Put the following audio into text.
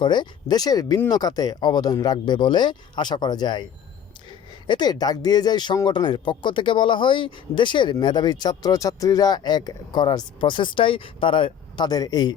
করে দেশের ভিন্ন খাতে অবদান রাখবে বলে আশা করা যায়। এতে ডাক দিয়ে যায় সংগঠনের পক্ষ থেকে বলা হয়, দেশের মেধাবী ছাত্রছাত্রীরা এক করার প্রচেষ্টায় তারা তাদের এই।